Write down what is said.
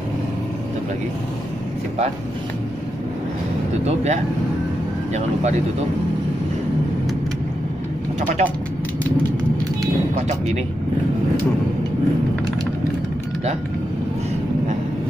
Tutup lagi, simpan, tutup ya, jangan lupa ditutup. Kocok-kocok, kocok gini. Udah. Nah.